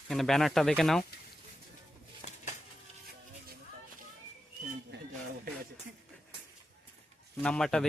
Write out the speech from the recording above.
এখানে ব্যানারটা দেখে নাও। নাম্বারটা।